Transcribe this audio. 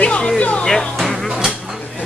Cheers. Yeah.